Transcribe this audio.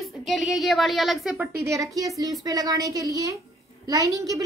के लिए ये वाली अलग से पट्टी दे रखी है स्लीव्स पे लगाने के लिए। लाइनिंग की।